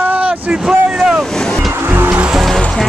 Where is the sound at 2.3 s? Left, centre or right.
Centre.